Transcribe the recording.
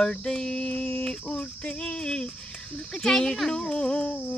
उड्दै उड्दै हिँड्नु।